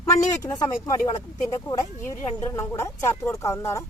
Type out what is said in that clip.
മണ്ണി വെക്കുന്ന സമയത്ത് മടിവളത്തിന്റെ കൂടെ ഈ ഒരു രണ്ടെണ്ണം കൂടെ ചേർത്ത് കൊടുക്കാവുന്നതാണ്.